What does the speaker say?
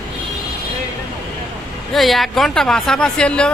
এই 1 ঘন্টা বাসা এলে।